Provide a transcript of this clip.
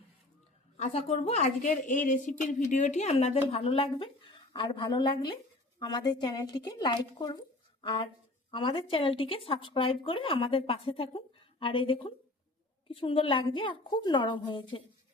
আশা করব আজকের এই রেসিপির ভিডিওটি আপনাদের ভালো লাগবে। আর ভালো লাগলে আমাদের চ্যানেলটিকে লাইক করুন আর আমাদের চ্যানেলটিকে সাবস্ক্রাইব করে আমাদের পাশে থাকুন। আর এই দেখুন কি সুন্দর লাগছে আর খুব নরম হয়েছে।